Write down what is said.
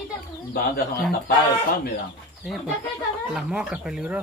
Van a tapar el pan, mira. Sí, pues, las moscas peligrosas.